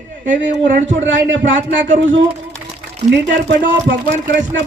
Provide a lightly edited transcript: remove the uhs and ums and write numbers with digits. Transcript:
એવી હું રણછોડરાયને પ્રાર્થના કરું છું. નીડર બનો, ભગવાન કૃષ્ણ.